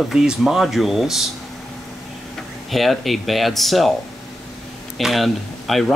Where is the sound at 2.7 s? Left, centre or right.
Centre.